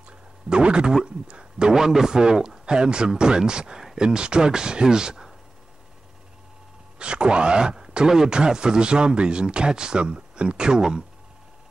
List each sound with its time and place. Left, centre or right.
0.5 s speech: right
1.4 s a man's voice: centre
7.0 s speech: right